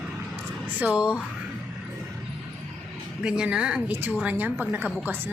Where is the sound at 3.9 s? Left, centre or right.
Right.